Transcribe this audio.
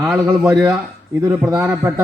ആളുകൾ വരിക, ഇതൊരു പ്രധാനപ്പെട്ട.